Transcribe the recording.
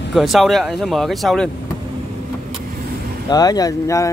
Cửa sau đây ạ, em sẽ mở cái sau lên. Đấy, nhà.